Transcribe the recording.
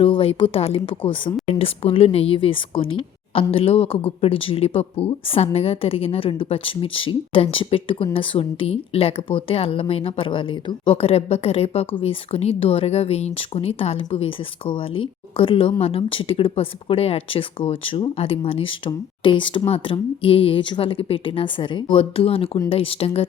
మరోవైపు తాలింపు కోసం 2 స్పూన్లు నెయ్యి వేసుకొని అందులో ఒక గుప్పెడు జీడిపప్పు, సన్నగా తరిగిన 2 పచ్చిమిర్చి, దంచి పెట్టుకున్న సొంటి, లేకపోతే అల్లమైనా పర్వాలేదు, ఒక రెబ్బ కరేపాకు వేసుకుని దోరగా వేయించుకుని తాలింపు వేసేసుకోవాలి. కుక్కర్లో మనం చిటికెడు పసుపు కూడా యాడ్ చేసుకోవచ్చు, అది మన ఇష్టం. టేస్ట్ మాత్రం ఏ ఏజ్ వాళ్ళకి పెట్టినా సరే వద్దు అనకుండా ఇష్టంగా.